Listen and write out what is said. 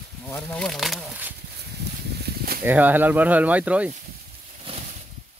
Vamos a dar una buena, Ese va a ser el almuerzo del maestro hoy.